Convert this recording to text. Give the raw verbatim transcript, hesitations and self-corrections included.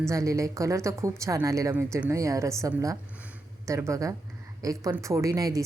झालेला आहे. कलर तर खूप छान आलेला मैत्रिणी या रसमला. तर बघा, एक पण फोडी नाही दिसत.